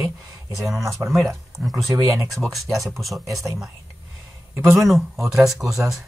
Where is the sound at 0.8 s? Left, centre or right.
Right.